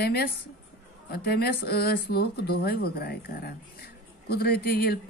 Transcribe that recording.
تٔمِس ٲسۍ لُکھ دۄہَے وٕگراے کران۔ قُدرتی ییٚلہِ۔